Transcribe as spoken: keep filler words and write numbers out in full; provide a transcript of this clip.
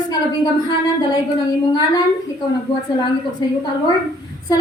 Nga labing gamhanan, dalaygon ang imong ngalan, ikaw nagbuhat sa langit ug sa yuta, Lord.